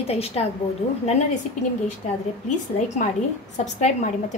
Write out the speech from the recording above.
ಇಷ್ಟ ಆಗ್ಬೋದು. ನನ್ನ ರೆಸಿಪಿ ನಿಮಗೆ ಇಷ್ಟ ಆದರೆ ಪ್ಲೀಸ್ ಲೈಕ್ ಮಾಡಿ, ಸಬ್ಸ್ಕ್ರೈಬ್ ಮಾಡಿ ಮತ್ತು.